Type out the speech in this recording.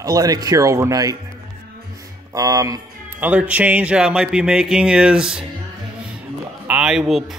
Letting it cure overnight. Other change that I might be making is I will